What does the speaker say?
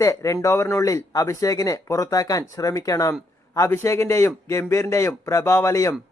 2 ഓവറിനുള്ളിൽ അഭിഷേകിനെ പുറത്താക്കാൻ ശ്രമിക്കണം. അഭിഷേകിന്റെയും ഗംഭീറിന്റെയും പ്രഭാവലയം.